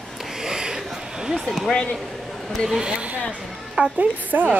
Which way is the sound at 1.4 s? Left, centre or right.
Centre.